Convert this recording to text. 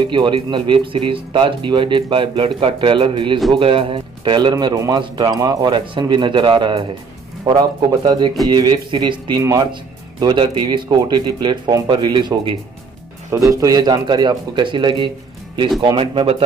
की original web series Taj divided by blood का trailer release हो गया है। ट्रेलर में रोमांस, ड्रामा और एक्शन भी नजर आ रहा है। और आपको बता दें कि ये वेब सीरीज 3 मार्च 2023 को OTT platform पर रिलीज होगी। तो दोस्तों, ये जानकारी आपको कैसी लगी प्लीज़ कमेंट में बताएं।